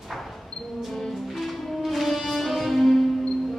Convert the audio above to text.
(no speech)